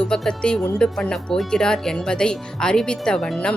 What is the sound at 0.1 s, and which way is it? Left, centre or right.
Speech, centre.